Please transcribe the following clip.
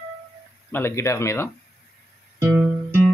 మళ్ళీ గిటార్ మీద.